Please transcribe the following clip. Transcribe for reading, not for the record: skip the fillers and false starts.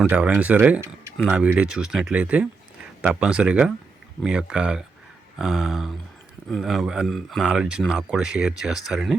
ఎవరైనా సరే నా వీడియో చూసినట్లయితే తప్పనిసరిగా మీ యొక్క నాలెడ్జ్ నాకు కూడా షేర్ చేస్తారని.